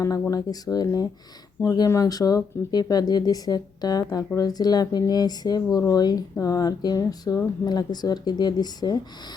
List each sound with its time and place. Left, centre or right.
0.0 s speech: left